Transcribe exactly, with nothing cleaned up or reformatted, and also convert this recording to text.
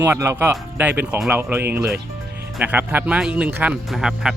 งวดเราก็ได้เป็นของเราเราเองเลย นะครับ ถัดมาอีกหนึ่งคันนะครับถัด